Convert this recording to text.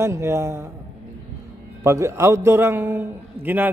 Kaya pag outdoor ang ginagawa.